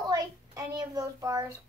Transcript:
Like any of those bars.